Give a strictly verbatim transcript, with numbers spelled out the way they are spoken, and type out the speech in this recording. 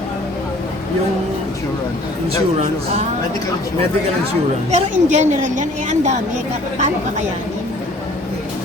Yung Insurance. insurance, Medical insurance. Medical insurance. Pero in general yan, eh, ang dami. Ka- Paano kakayanin?